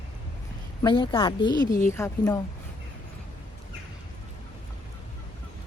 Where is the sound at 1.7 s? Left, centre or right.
Left.